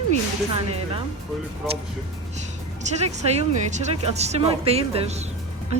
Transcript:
Miyim bir tane Eylem? Böyle kural dışı. İçecek sayılmıyor. İçecek atıştırmalık değildir. Ay.